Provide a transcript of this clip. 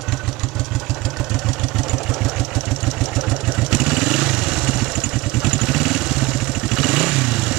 (no speech)